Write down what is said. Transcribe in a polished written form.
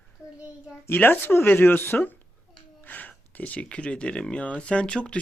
İlaç mı veriyorsun? Teşekkür ederim ya. Sen çok